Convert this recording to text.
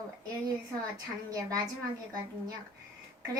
여기서 자는 게 마지막이거든요.